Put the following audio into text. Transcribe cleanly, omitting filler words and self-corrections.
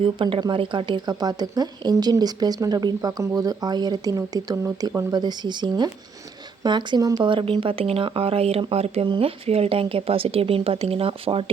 View பண்ணுற மாதிரி காட்டியிருக்கா, பார்த்துக்குங்க. இன்ஜின் டிஸ்பிளேஸ்மெண்ட் அப்படின்னு பார்க்கும்போது 1199 சிசிங்க. மேக்ஸிமம் பவர் அப்படின்னு பார்த்தீங்கன்னா 6000 ஆர்பிஎம்ங்க. Fuel tank capacity அப்படின்னு பார்த்தீங்கன்னா 40.